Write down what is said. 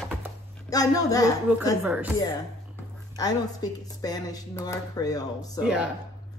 I know that. We'll converse. Yeah. I don't speak Spanish nor Creole, so. Yeah.